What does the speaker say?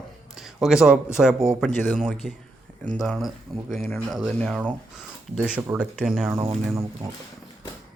Okay, so app open ചെയ്ത് നോക്കി എന്താണ് നമുക്ക് എങ്ങനെയാണ്, അത് തന്നെയാണോ ഉദ്ദേശിച്ച പ്രൊഡക്റ്റ് തന്നെയാണോ എന്നേ നമുക്ക് നോക്കാം.